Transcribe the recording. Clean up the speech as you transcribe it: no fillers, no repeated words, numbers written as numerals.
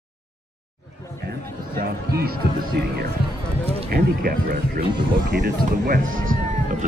And to the southeast of the seating area. Handicap restrooms are located to the west of the